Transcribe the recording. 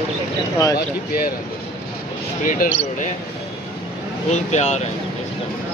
अच्छा। बाकी पेयर है, ब्रीडर जोड़े हैं, फुल तैयार हैं इस टाइम।